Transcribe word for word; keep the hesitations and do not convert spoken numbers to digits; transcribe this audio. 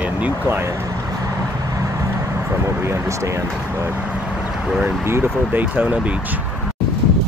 A new client, from what we understand, but we're in beautiful Daytona Beach.